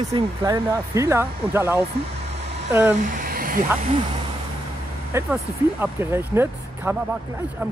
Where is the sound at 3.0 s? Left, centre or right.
Right.